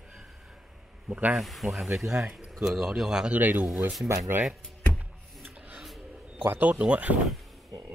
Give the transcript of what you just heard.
Một gang, một hàng ghế thứ hai, cửa gió điều hòa các thứ đầy đủ với phiên bản RS. Quá tốt đúng không ạ?